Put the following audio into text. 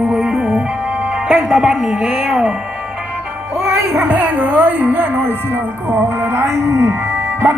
เบิ่งดู ตั้งแต่บัดนี้แล้ว โอ้ย คำแพงเอ้ย เฮือน้อยสิลอยคอละได้ บัด